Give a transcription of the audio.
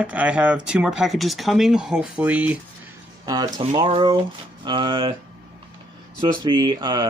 I have two more packages coming, hopefully tomorrow. Supposed to be